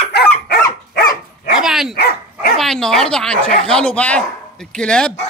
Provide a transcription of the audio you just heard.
طبعا النهارده هنشغله بقى الكلاب.